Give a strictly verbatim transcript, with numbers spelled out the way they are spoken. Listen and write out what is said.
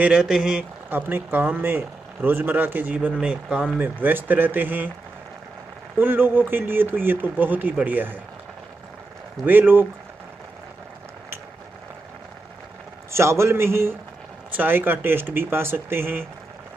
रहते हैं, अपने काम में, रोज़मर्रा के जीवन में काम में व्यस्त रहते हैं, उन लोगों के लिए तो ये तो बहुत ही बढ़िया है। वे लोग चावल में ही चाय का टेस्ट भी पा सकते हैं।